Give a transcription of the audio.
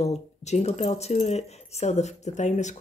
Jingle bell to it. So the famous